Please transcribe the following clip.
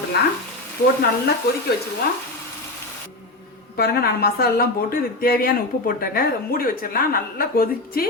போட்டு நல்லா கொதிக்க வச்சுருவோம். பாருங்க, நான் மசாலாலாம் போட்டு இதுக்கு தேவையான உப்பு போட்டாங்க. இதை மூடி வச்சிடலாம். நல்லா கொதிச்சு.